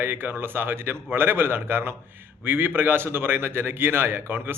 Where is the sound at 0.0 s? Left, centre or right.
Right.